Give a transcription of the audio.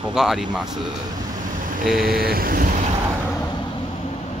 があります。